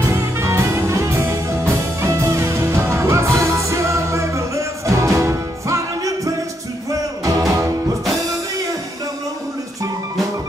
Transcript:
Well, since your baby left, find a new place to dwell. Was still at the end of Lonely Street.